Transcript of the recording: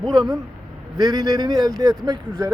Buranın verilerini elde etmek üzere.